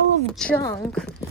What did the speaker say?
Of junk.